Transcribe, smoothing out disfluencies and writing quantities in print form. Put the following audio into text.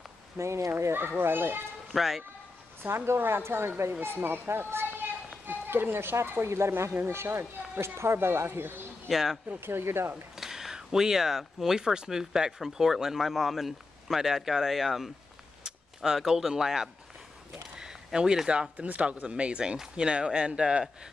Main area of where I lived. Right. So I'm going around telling everybody with small pups, get them their shots before you let them out here in this yard. There's parvo out here. Yeah. It'll kill your dog. We when we first moved back from Portland, my mom and my dad got a golden lab. Yeah. And we'd adopt him. This dog was amazing, you know, and